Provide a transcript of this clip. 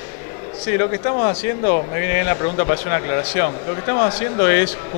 Sí, lo que estamos haciendo, me viene bien la pregunta para hacer una aclaración, lo que estamos haciendo es